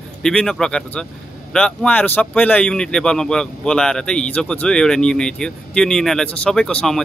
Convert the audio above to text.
विभिन्न प्रकारको छ। र उहाँहरू सबैलाई युनिट लेभलमा बोलाएर चाहिँ हिजोको जो एउटा निर्णय थियो त्यो निर्णयलाई चाहिँ सबैको सहमति।